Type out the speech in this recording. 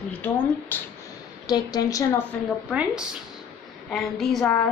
Don't take tension of fingerprints. And these are